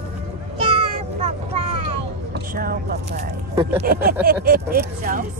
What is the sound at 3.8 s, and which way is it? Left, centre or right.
Speech, right.